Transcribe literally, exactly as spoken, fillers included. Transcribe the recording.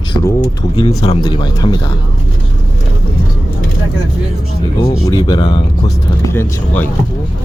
주로 독일 사람들이 많이 탑니다. 그리고 우리 배랑 코스타 피렌체호가 있고.